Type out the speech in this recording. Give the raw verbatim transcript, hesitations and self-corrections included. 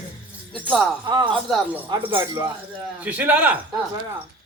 ఇట్లా ఆటదారులు. ఆటదారులు. శిష్యులారా.